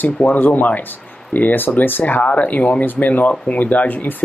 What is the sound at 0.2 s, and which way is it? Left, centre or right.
Speech, left.